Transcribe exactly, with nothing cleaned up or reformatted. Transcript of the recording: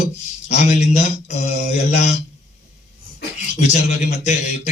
ಆಮೇಲಿಂದ ಆ, ಎಲ್ಲ ವಿಚಾರವಾಗಿ ಮತ್ತೆ.